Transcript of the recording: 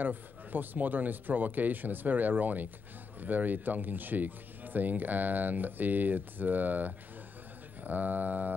Of postmodernist provocation. It's very ironic, very tongue-in-cheek thing, and it.